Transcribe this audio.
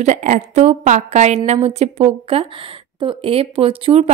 এত পাকা, এর নাম হচ্ছে পোগ্গা। তো এ প্রচুর।